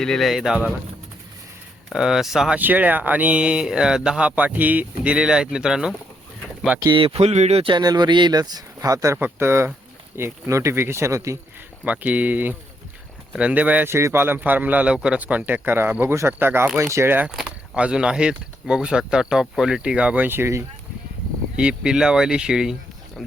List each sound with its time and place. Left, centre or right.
0.0 s speech: centre
1.9 s speech: centre
2.6 s speech: right
7.6 s speech: right
9.2 s speech: right
11.9 s a man's voice: centre
13.8 s a man's voice: right
17.3 s speech: centre
21.5 s speech: centre